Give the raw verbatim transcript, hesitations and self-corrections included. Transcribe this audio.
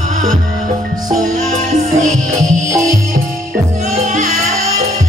Sulasi.